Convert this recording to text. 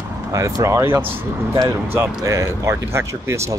The Ferrari, that's the guy that owns that architecture place.